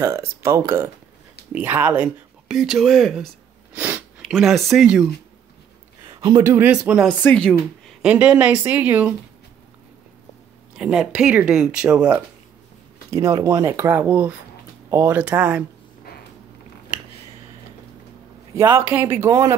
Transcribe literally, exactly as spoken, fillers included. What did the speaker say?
Cause Foca be hollering, beat your ass when I see you. I'ma do this when I see you. And then they see you. And that Peter dude show up. You know, the one that cry wolf all the time. Y'all can't be going up.